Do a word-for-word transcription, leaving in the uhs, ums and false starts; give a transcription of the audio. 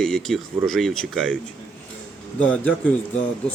Яких врожаїв чекають? Да, дякую за досить.